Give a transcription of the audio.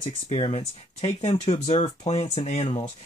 Experiments, take them to observe plants and animals.